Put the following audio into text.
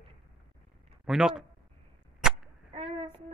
Mo'ynoq.